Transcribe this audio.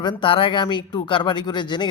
তার আগে আমি একটু কারবারি করে জেনে।